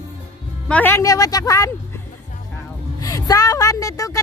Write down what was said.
บ่แพงเดียวว่าจักพัน 20,000 ได้ตุ๊ก